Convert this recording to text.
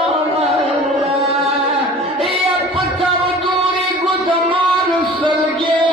یا پټه و دورې ګودمان سلګې.